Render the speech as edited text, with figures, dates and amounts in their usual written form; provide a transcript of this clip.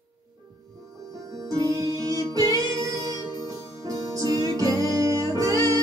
We've been together.